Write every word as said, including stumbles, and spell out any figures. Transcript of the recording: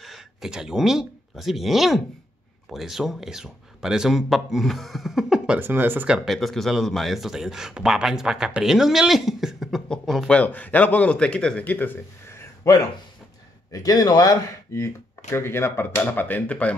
Que Xiaomi lo hace bien. Por eso, eso. Parece un Parece una de esas carpetas que usan los maestros. Para pa, que aprendas, mieli. No, no puedo. Ya no puedo con usted. Quítese, quítese. Bueno, quieren innovar y creo que quieren apartar la patente para